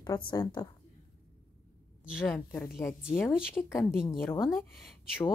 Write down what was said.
Джемпер для девочки комбинированный, черный.